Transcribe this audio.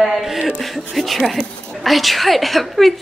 I tried everything.